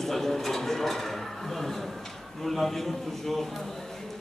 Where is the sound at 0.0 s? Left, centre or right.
Centre.